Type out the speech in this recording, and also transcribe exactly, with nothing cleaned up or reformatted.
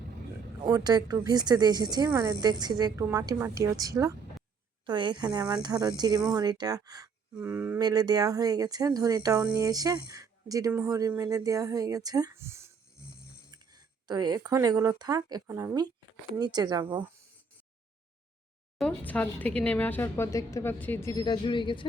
ওটা একটু ভিজতে দিয়ে এসেছি, মানে দেখছি যে একটু মাটি মাটিও ছিল। তো এখানে আমার ধরো জিরি মোহরিটা মেলে দেওয়া হয়ে গেছে, ধনেটাও নিয়ে এসে জিরি মোহরি মেলে দেওয়া হয়ে গেছে। তো এখন এগুলো থাক, এখন আমি নিচে যাব। ছাদ থেকে নেমে আসার পর দেখতে পাচ্ছি জিরিটা জুড়ে গেছে।